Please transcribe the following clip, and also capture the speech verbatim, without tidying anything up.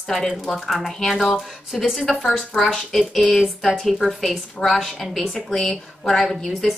Studded look on the handle. So this is the first brush. It is the tapered face brush, and basically what I would use this